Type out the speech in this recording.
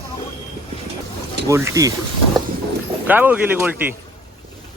गोलटी काय भाऊ गेली गोलटी?